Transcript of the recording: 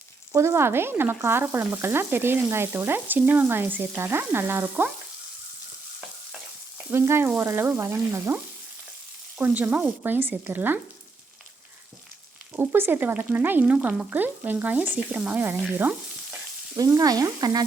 பொதுவாகவே நம்ம காரக்குழம்புக்கெல்லாம் பெரிய வெங்காயத்தோட சின்ன வெங்காயம் சேர்த்தா தான் நல்லாயிருக்கும். வெங்காயம் ஓரளவு வதங்கினதும் கொஞ்சமாக உப்பையும் சேர்த்துடலாம். உப்பு சேர்த்து வதக்கணுன்னா இன்னும் நமக்கு வெங்காயம் சீக்கிரமாகவே வதங்கிடும். வெங்காயம் கண்ணாடி.